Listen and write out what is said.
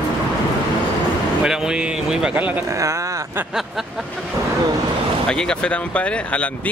Era muy, muy bacán la tarta. Ah. Aquí en Cafeta, compadre, a la antigua.